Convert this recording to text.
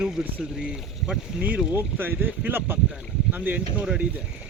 ಬಿಡಿಸಿದ್ರಿ, but ನೀರು ಹೋಗ್ತಾ ಇದೆ, ಫಿಲಪ್ ಆಗ್ತಾ ಇಲ್ಲ. ನಮ್ಮದು 800 ಅಡಿ ಇದೆ.